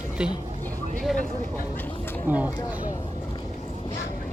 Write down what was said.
Ти. О.